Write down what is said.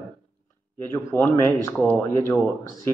ये जो फ़ोन में इसको ये जो सीट।